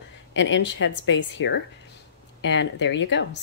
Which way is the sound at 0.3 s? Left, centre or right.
Left.